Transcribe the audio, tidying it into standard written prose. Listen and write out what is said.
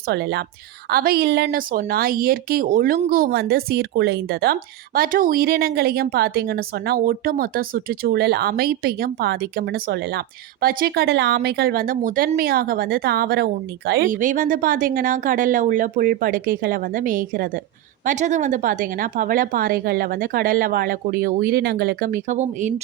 சொல்லலாம். அவை இல்லைன்னு சொன்னால் இயற்கை ஒழுங்கு வந்து சீர்குலைந்தது. மற்ற உயிரினங்களையும் பார்த்தீங்கன்னு சொன்னால் ஒட்டுமொத்த சுற்றுச்சூழல் அமைப்பையும் பாதிக்கும்னு சொல்லலாம். பச்சை கடல் ஆமைகள் வந்து முதன்மையாக வந்து தாவர உண்ணிகள். இவை வந்து பார்த்தீங்கன்னா கடலில் உள்ள புல் படுக்கைகளை வந்து மேய்கிறது. மற்றது வந்து பார்த்தீங்கன்னா பவளப்பாறைகளில் வந்து கடலில் வாழக்கூடிய உயிரினங்களுக்கு மிகவும்.